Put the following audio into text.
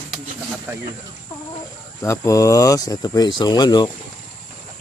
Tapos, ito po yung isang manok.